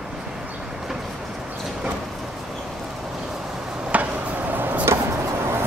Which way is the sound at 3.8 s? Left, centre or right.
Right.